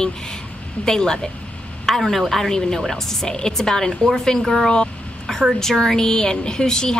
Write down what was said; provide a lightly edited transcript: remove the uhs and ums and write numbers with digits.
They love it. I don't know. I don't even know what else to say. It's about an orphan girl, her journey, and who she